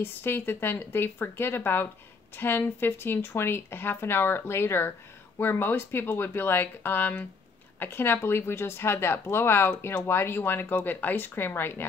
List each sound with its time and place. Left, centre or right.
0.0 s speech: left